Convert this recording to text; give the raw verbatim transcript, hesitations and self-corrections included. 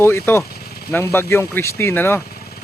Ito ng Bagyong Kristine, ano?